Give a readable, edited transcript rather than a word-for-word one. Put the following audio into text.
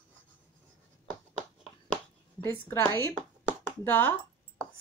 Describe the